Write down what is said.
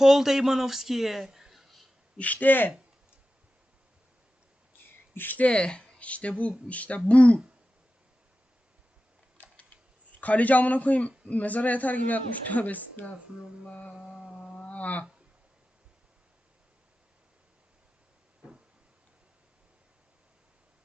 Paul Ivanovski. İşte. İşte. İşte bu. İşte bu. Kaleci amına koyayım mezara yatar gibi yatmış. Tövbe estağfurullah.